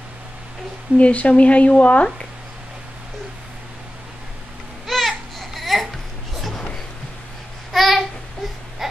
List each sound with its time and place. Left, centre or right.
0.9 s speech: left
4.8 s a sound: centre
7.7 s babbling: centre